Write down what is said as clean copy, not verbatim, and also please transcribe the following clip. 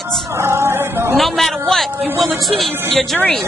No matter what, you will achieve your dream.